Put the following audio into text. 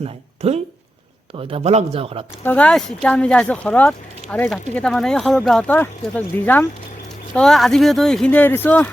নাই থৈ। তো এতিয়া বলক যাওঁ ঘৰত। তো গাইছ, এতিয়া আমি যাই আছোঁ ঘৰত আৰু এই জাপিকেইটা মানে এই সৰু বাহঁতৰ, সিহঁতক দি যাম। তো আজি ভিডিঅ'টো এইখিনিতে এৰিছোঁ।